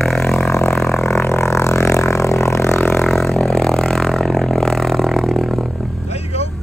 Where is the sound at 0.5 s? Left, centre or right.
Left.